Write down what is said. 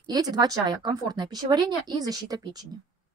И эти два чая – комфортное пищеварение и защита печени.